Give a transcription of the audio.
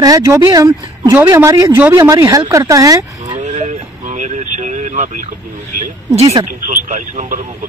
है, जो भी हमारी हेल्प करता है। मेरे से ना भी कभी मिले। जी सर। 327 नंबर।